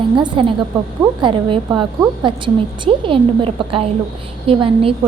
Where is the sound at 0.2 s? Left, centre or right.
Right.